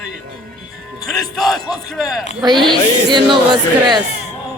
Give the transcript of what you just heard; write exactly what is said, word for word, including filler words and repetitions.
Христос воскрес! Воістину воскрес!